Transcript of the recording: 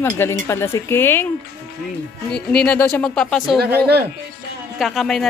Magaling pala si King. Hindi na daw siya magpapasubo. Kakamay na.